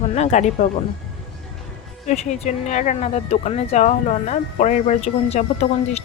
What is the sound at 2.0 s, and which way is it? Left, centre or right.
Speech, left.